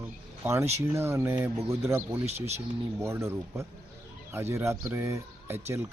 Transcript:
પાણશીણા અને બગોદરા પોલીસ સ્ટેશનની બોર્ડર ઉપર આજે રાત્રે એચએલ.